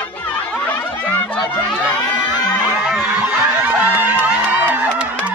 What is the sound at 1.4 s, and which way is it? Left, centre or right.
Crowd, centre.